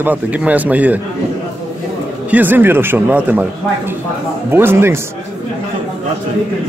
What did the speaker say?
Warte, gib mal erstmal hier. Hier sind wir doch schon, warte mal. Wo ist denn Dings?